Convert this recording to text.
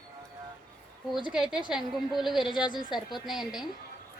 పూజకైతే శంకుం పూలు విరజాజులు సరిపోతున్నాయండి.